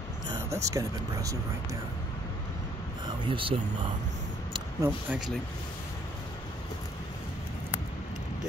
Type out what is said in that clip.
That's kind of impressive right there. We have some, well, actually,